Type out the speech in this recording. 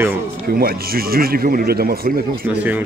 فيهم واحد جوج اللي فيهم الولاد، هما الآخرين ما فيهمش. ما فيهم.